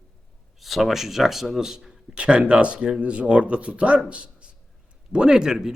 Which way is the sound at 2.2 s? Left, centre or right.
Right.